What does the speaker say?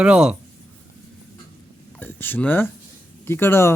করো? শোনা, কি করো?